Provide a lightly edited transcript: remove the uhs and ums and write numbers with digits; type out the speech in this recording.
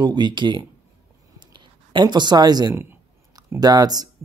Wike, emphasizing that.